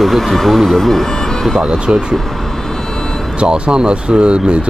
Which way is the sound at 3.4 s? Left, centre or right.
Right.